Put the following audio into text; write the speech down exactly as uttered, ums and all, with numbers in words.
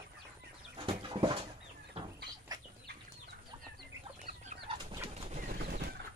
(no speech)